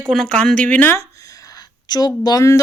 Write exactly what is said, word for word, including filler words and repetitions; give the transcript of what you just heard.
কোনো কান দিবি না, চোখ বন্ধ।